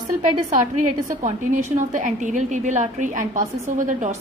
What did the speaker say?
Dorsal pedis artery, it is a continuation of the anterior tibial artery and passes over the dorsal.